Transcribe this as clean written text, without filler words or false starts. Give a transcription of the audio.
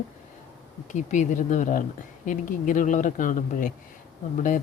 Keep ചെയ്തിരുന്നവരാണ്. എനിക്ക് ഇങ്ങനെയുള്ളവരെ കാണുമ്പോഴേ നമ്മുടെ